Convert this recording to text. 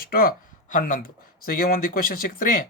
ಎಷ್ಟು? 11. ಸೊ ಈಗ ಒಂದು ಇಕ್ವೇಷನ್ ಸಿಕ್ತ್ರಿ.